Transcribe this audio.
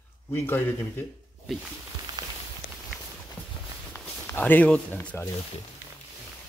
ウインカー入れてみて。はい。あれよってなんですか、あれよって。